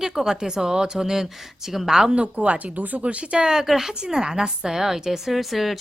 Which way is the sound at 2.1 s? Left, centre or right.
Right.